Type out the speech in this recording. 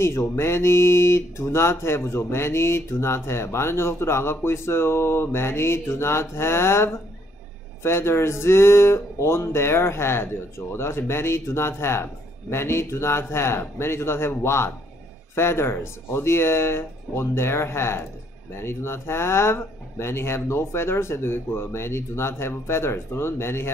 죠. Many do not have죠. Many do not have. 많은 녀석들을 안 갖고 있어요. Many do not have feathers on their head 였죠. 다시 many do not have. Many do not have. Many do not have what? Feathers. 어디에? On their head. Many do not have. Many have no feathers 해도 되겠고요. Many do not have feathers 또는 many have.